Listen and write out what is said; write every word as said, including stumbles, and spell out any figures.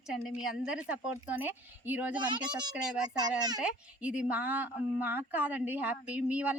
అండి. మీ అందరి సపోర్ట్తోనే ఈరోజు one K subscribers అంటే ఇది మా మాకు కాదండి హ్యాపీ, మీ వల్ల.